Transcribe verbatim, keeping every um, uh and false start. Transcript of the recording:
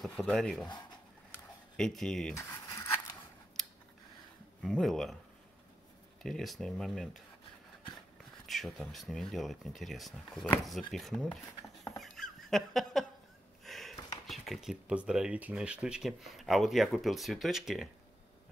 Подарил эти мыло. Интересный момент. Что там с ними делать, интересно? Куда-то запихнуть? Еще какие-то поздравительные штучки. А вот я купил цветочки.